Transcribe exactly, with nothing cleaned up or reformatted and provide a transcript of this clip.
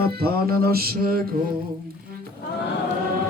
Pana naszego.